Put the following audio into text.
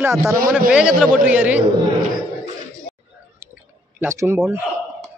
தரமான வேகத்தில் போட்டிருக்காரு. Last one ball.